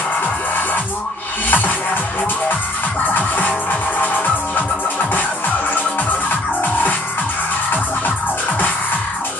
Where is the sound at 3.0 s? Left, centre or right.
Left.